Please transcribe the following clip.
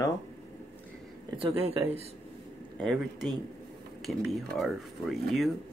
It's okay, guys. Everything can be hard for you.